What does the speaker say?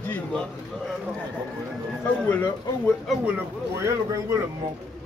Di mɔ. Ewele puo ye lɔgɔ ŋgwele mɔ.